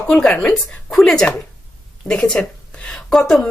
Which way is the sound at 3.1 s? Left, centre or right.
Centre.